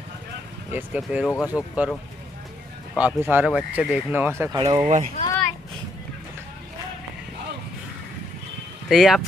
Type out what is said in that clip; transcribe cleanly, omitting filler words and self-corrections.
इसके पैरों का शौक करो। काफ़ी सारे बच्चे देखने वास्ते खड़े हुए हैं। तो ये आप।